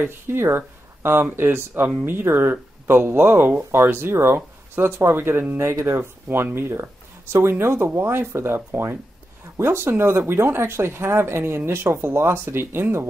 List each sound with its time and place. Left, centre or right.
0.0 s speech: right
5.6 s speech: right